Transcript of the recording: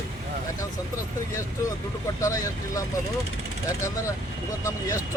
ಯಾಕಂದ್ರೆ ಸಂತ್ರಸ್ತರಿಗೆ ಎಷ್ಟು ದುಡ್ಡು ಕೊಟ್ಟಾರ, ಎಷ್ಟು ಇಲ್ಲ ಅಂಬೋದು. ಯಾಕಂದ್ರೆ ಇವತ್ತು ನಮ್ಗೆ ಎಷ್ಟು.